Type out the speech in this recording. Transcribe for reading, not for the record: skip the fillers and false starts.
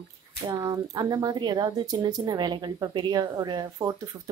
அந்த மாதிரி ஏதாவது சின்ன சின்ன வேலைகள், இப்போ பெரிய ஒரு ஃபோர்த்து ஃபிஃப்த்து.